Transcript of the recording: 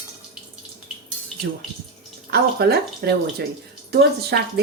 જુઓ, આવો કલર રહેવો જોઈએ તો જ શાક.